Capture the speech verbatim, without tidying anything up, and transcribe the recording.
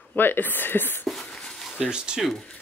What is this? There's two.